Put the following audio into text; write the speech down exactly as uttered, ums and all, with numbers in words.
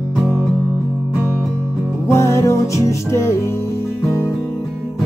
Why don't you stay?